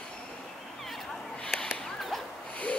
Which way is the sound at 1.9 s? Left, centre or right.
Centre.